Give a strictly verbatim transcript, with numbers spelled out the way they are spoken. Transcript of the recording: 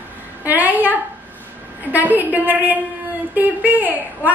Lah iya, tadi dengerin T V.